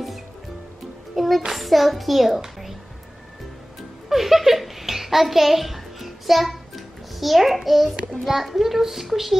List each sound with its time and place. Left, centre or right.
1.1 s music: centre
1.5 s a child's voice: centre
4.1 s a child's voice: centre
7.9 s child singing: right
8.3 s a child's voice: centre